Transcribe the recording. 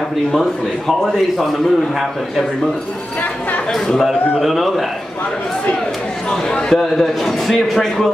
Happening monthly. Holidays on the moon happen every month. A lot of people don't know that. The Sea of Tranquility.